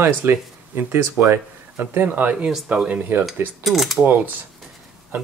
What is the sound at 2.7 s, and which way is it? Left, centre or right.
Speech, centre.